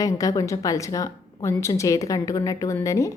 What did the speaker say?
ఇంకా కొంచెం పలచగా కొంచెం చేతికి అంటుకున్నట్టు ఉందని.